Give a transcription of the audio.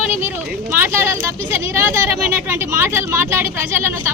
మీరు మాట్లాడాలి తప్పిస్తే నిరాధారమైనటువంటి మాటలు మాట్లాడి ప్రజలను.